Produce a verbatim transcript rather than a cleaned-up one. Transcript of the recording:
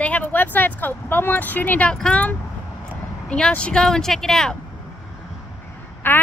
They have a website. It's called Beaumont Shooting dot com, and y'all should go and check it out. I